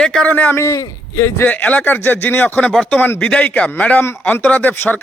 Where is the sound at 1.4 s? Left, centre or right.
Left.